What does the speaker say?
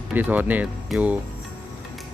รีสอร์ทนี่อยู่